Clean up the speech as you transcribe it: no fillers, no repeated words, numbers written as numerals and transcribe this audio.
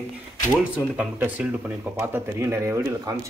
Holes வந்து கம்ப்ளீட்டாக sealed பண்ணியிருக்கோம். பார்த்தா தெரியும், நிறைய வீடியோவில் காமிச்சு.